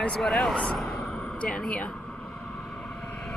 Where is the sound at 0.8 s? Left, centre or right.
Centre.